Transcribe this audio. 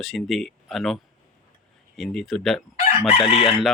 Hindi ano, hindi to madalian lang.